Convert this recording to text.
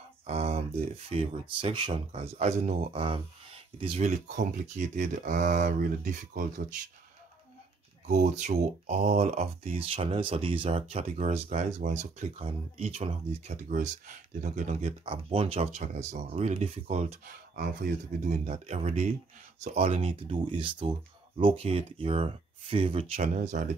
the favorite section, because as you know, it is really complicated, really difficult to go through all of these channels. So these are categories, guys. Once you click on each one of these categories, then you're going to get a bunch of channels. So really difficult for you to be doing that every day. So all you need to do is to locate your favorite channels or the